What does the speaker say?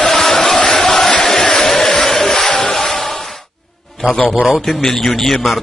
تظاهرات میلیونی مردم.